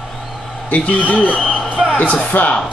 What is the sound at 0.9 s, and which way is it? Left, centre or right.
Speech, left.